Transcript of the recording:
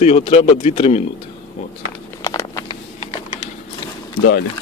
Його треба 2-3 минути. От. Далі.